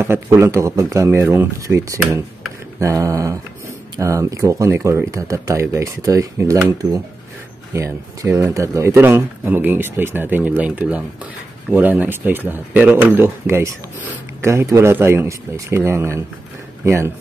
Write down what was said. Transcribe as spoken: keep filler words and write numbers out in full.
Cut ko lang to kapag ka merong switch yun na um, i-connect or itatap tayo guys. Ito yung line two. Yan, sila lang tatlo. Ito lang ang maging splice natin, yung line two lang. Wala nang splice lahat. Pero although guys, kahit wala tayong splice, kailangan yan.